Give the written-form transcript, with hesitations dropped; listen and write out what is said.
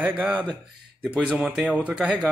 Carregada, depois eu mantenho a outra carregada.